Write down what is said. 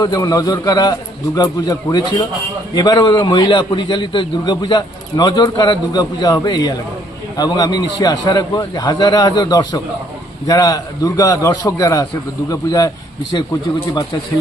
যেমন নজরকাড়া দুর্গাপূজা করেছিল, এবারও মহিলা পরিচালিত দুর্গাপূজা নজরকাড়া দুর্গাপূজা হবে এই এলাকায়। এবং আমি নিশ্চয়ই আশা রাখবো যে হাজার হাজার দর্শক যারা দুর্গা দর্শক যারা আছে দুর্গাপূজায়, বিশেষ কচি কচি বাচ্চা ছেলে।